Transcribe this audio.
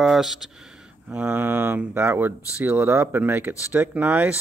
That would seal it up and make it stick nice.